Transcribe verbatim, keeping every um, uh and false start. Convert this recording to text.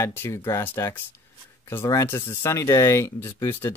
Add two grass decks. Because Lurantis is Sunny Day, just boosted.